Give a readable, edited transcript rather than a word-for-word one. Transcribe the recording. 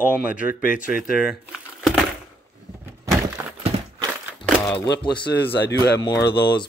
All my jerk baits right there. Liplesses, I do have more of those,